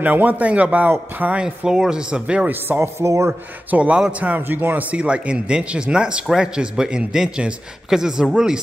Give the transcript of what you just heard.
Now, one thing about pine floors, it's a very soft floor. So a lot of times you're going to see like indentions, not scratches, but indentions, because it's a really